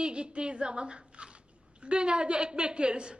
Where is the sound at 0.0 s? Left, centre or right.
Right.